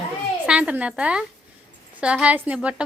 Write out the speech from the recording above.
సాయంత్రం నేత. సుహాసిని బుట్ట.